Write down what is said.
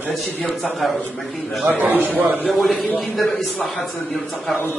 هادشي ديال التقاعد ما كاينش. ما كاينش والو. لا، ولكن كاين دابا إصلاحات ديال التقاعد.